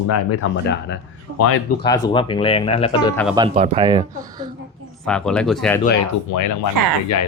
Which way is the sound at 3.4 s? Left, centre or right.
Centre.